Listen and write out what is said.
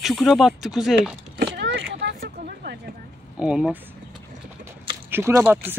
Çukura battı Kuzey. Şuraları kapatsak olur mu acaba? Olmaz. Çukura battı.